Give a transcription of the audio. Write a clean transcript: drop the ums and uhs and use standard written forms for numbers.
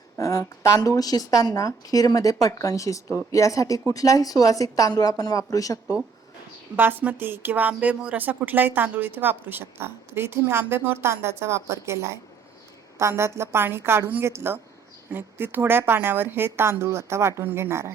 तांदूळ शिजताना खीरमध्ये पटकन शिजतो. यासाठी कुठलाही सुवासिक तांदूळ आपण वापरू शकतो. बासमती किंवा आंबेमोहर असा कुठलाही तांदूळ इथे वापरू शकता. तर इथे मी आंबेमोहर तांदळाचा वापर केला आहे. तांदळातलं पाणी काढून घेतलं आणि ती थोड्या पाण्यावर हे तांदूळ आता वाटून घेणार आहे.